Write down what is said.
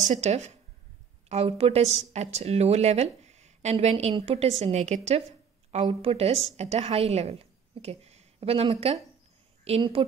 Positive, output is at low level, and when input is negative, output is at a high level. Okay, അപ്പോൾ നമുക്ക് input.